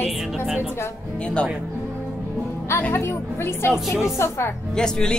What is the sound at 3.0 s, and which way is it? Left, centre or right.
Speech, left.